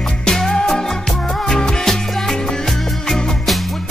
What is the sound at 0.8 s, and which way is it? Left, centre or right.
Music, centre.